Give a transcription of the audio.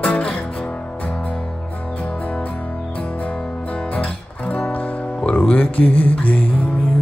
What a wicked game.